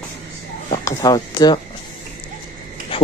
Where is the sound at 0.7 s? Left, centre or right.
Centre.